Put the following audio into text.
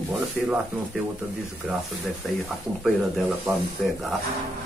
Bora, sei lá, não tem outra desgraça dessa aí, a companheira dela pra me pegar.